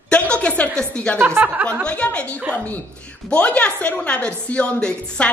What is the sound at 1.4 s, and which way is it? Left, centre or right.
Speech, right.